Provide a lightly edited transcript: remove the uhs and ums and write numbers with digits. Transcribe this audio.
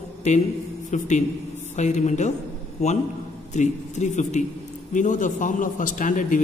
10, 15, 5 remainder 1, 3, 350. We know the formula for standard deviation.